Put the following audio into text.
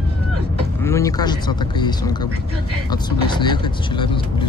Ну, не кажется, а так и есть. Он как бы отсюда, если ехать, Челябинск.